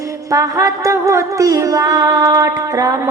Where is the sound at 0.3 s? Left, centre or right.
Right.